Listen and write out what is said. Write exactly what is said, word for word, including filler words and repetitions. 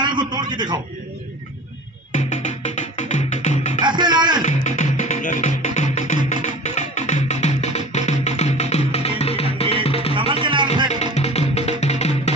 को तोड़ के दिखाओ। ऐसे नारियल कमल के नारियल फेंक।